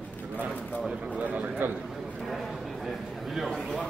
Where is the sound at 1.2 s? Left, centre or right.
Right.